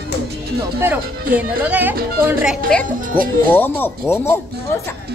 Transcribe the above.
No, pero tiene lo de él, con respeto. ¿Cómo? ¿Cómo? O sea,